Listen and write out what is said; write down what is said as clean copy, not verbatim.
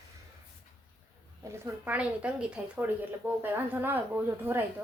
એટલે થોડીક પાણીની તંગી થાય થોડીક, એટલે બહુ કાંઈ વાંધો ના આવે, બહુ જો ઢોરાય તો.